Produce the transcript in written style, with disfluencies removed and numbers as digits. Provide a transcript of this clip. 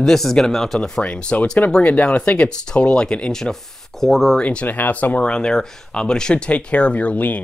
This is going to mount on the frame. So it's going to bring it down. I think it's total like an inch and a quarter, inch and a half, somewhere around there. But it should take care of your lean.